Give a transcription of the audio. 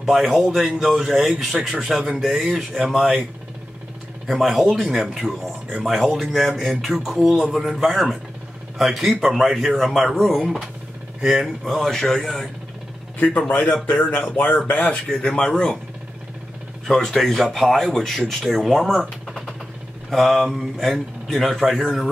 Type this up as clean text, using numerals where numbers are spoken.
By holding those eggs 6 or 7 days, am I holding them too long? Am I holding them in too cool of an environment? I keep them right here in my room, and, well, I'll show you. I keep them right up there in that wire basket in my room. So it stays up high, which should stay warmer. And, you know, it's right here in the